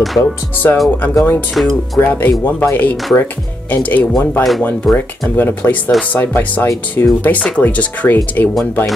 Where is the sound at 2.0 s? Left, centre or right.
Left.